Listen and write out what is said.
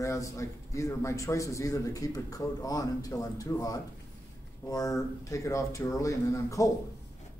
Like either my choice is either to keep a coat on until I'm too hot, or take it off too early and then I'm cold.